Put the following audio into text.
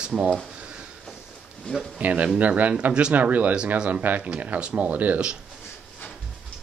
Small. Yep. And I'm just now realizing as I'm packing it how small it is.